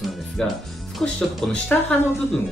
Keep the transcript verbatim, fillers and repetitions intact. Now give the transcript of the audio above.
なんですが、少しちょっとこの下歯の部分。